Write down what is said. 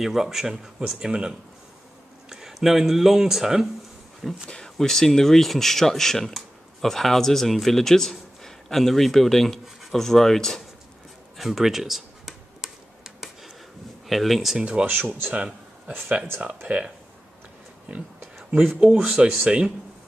The eruption was imminent. Now, in the long term, we've seen the reconstruction of houses and villages and the rebuilding of roads and bridges. It links into our short-term effect up here. We've also seen